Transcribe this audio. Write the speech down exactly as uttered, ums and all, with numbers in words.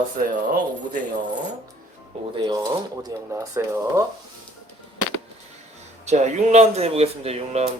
나왔어요. 오 대 영, 오 대 영, 오 대 영 나왔어요. 자, 육 라운드 해보겠습니다. 육 라운드.